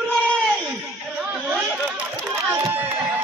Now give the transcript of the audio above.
Hooray!